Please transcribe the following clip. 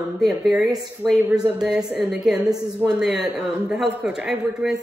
They have various flavors of this. And again, this is one that the health coach I've worked with